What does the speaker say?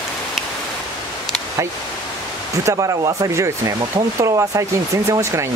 はい、豚バラわさび醤油ですね。もうトントロは最近全然美味しくないん